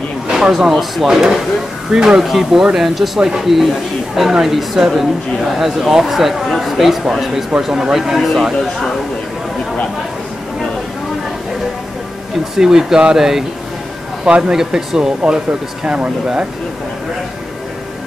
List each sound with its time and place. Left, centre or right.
0.3 s speech: centre
12.5 s speech: centre